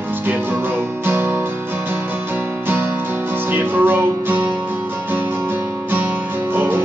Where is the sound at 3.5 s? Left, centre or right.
Right.